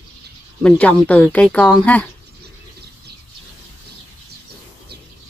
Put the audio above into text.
Mình trồng từ cây con ha.